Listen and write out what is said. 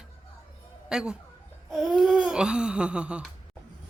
아이고.